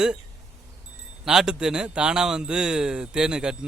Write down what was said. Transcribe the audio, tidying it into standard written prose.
நாட்டு தேன் தானாக வந்து தேன் கட்டின.